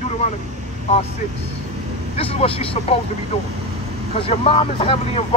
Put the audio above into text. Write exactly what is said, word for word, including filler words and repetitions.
Deuteronomy uh, six. This is what she's supposed to be doing. Because your mom is heavily involved.